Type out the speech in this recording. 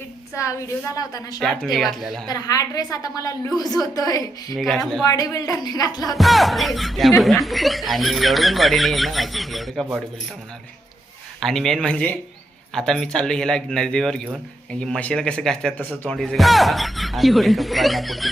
चा व्हिडिओ झाला होता ना शॉर्ट त्यात मी घातलेला. तर हा ड्रेस आता मला लूज होतोय, कारण मी घातलेला. बॉडी बिल्डरने घातला होता dress. त्यामुळे आणि एवढं पण बॉडी नाही आहे ना माझी, एवढं का बॉडी बिल्डर म्हणाले. आणि मेन म्हणजे आता मी चाललो ह्याला नदीवर घेऊन, कारण की म्हशीला कसं घासतात तसं तोंड हिचं घासणार आणि मेकअप करणार, पुट्टी.